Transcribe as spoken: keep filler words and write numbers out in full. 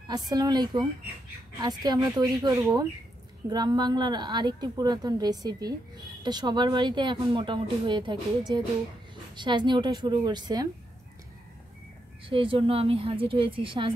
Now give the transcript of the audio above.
আসসালামু আলাইকুম। আজকে আমরা তৈরি করব গ্রাম বাংলার আরেকটি পুরাতন রেসিপি। এটা সবার বাড়িতে এখন মোটামুটি হয়ে থাকে, যেহেতু সাজনি ওঠা শুরু করছে সেই জন্য আমি হাজির হয়েছি। সাজ।